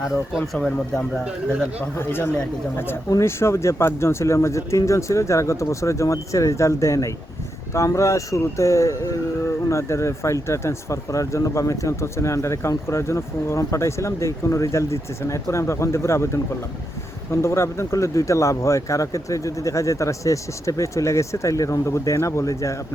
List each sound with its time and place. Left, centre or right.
0.0 s speech: centre
2.0 s speech: left
17.4 s speech: left